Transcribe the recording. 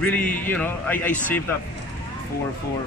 Really, I saved up for